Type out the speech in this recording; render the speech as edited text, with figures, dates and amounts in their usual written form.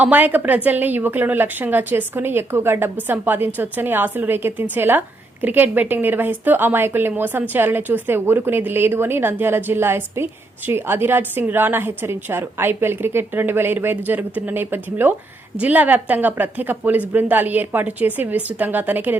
అమాయక ప్రజల్ని, యువకులను లక్ష్యంగా చేసుకుని ఎక్కువగా డబ్బు సంపాదించొచ్చని ఆశలు రేకెత్తించేలా క్రికెట్ బెట్టింగ్ నిర్వహిస్తూ అమాయకుల్ని మోసం చేయాలని చూస్తే ఊరుకునేది లేదు అని నంద్యాల జిల్లా ఎస్పీ శ్రీ అధిరాజ్ సింగ్ రాణా హెచ్చరించారు. ఐపీఎల్ క్రికెట్ 2025 జరుగుతున్న నేపథ్యంలో జిల్లా వ్యాప్తంగా ప్రత్యేక పోలీస్ బృందాలు ఏర్పాటు చేసి విస్తృతంగా తనిఖీలు.